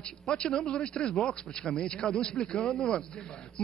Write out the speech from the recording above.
Patinamos durante 3 blocos, praticamente, cada um explicando.